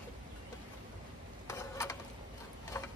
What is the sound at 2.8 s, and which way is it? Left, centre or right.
Tick-tock, centre.